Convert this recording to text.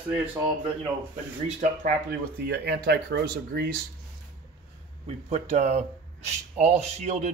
Today it's all been greased up properly with the anti-corrosive grease. We put all shielded.